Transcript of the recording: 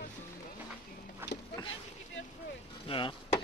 Да.